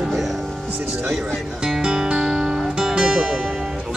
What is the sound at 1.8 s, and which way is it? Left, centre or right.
Music, right.